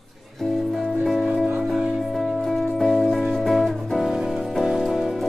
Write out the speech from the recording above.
(no speech)